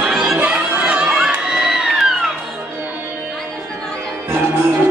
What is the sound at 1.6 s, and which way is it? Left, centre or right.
Music, centre.